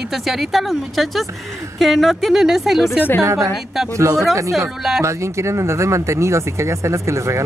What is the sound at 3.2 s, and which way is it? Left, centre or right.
Speech, right.